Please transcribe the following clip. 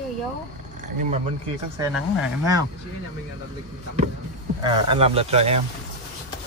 Nhưng mà bên kia có xe nắng nè, em thấy không? Nhà mình là đặt lịch tắm rồi. À, anh làm lịch rồi em.